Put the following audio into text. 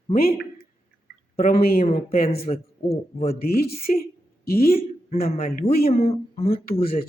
Ми промиємо пензлик у водичці і намалюємо мотузочку.